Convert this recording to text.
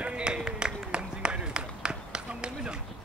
恩人がいるよ。3本目じゃん。